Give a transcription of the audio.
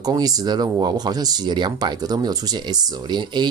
公益石的任务啊，我好像洗了200个都没有出现 S 哦，连 A。